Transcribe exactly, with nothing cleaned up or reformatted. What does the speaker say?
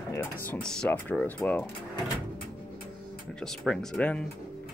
Yeah, this one's softer as well. It just brings it in.